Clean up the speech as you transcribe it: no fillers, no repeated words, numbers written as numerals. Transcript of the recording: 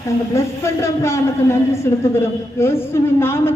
நாங்க பிளஸ் பண்றோம். உமக்கு நன்றி செலுத்துகிறோம் இயேசுவின் நாம.